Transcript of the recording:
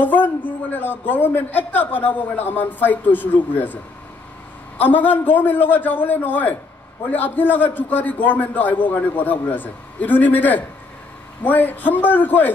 Govern kuribole laga government ekta banabo karne aman fight to shuru kuri ase. Ama khan government logot jabole nohoi, hoile apni laga chuka di government to aibo karne kotha kuri ase. Etu nimite moi humble request.